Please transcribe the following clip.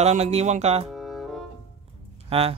Parang nagniwang ka. Ha?